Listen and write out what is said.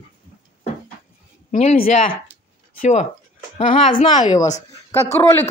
Нельзя. Все. Ага, знаю я вас. Как кролик.